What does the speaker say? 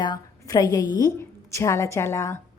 Fry అయ్యి చాలా చాలా.